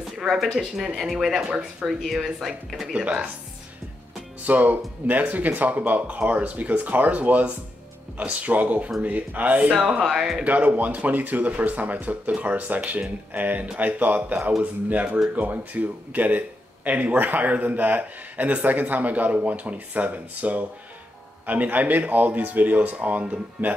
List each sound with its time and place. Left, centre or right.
0.4 s speech: centre
4.5 s speech: right
9.8 s speech: centre
10.0 s speech: centre
10.4 s speech: right